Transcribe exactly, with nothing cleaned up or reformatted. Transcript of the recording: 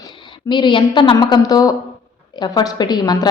మీరు ఎంత నమ్మకంతో ఎఫర్ట్స్ పెట్టి ఈ మంత్రాన్ని.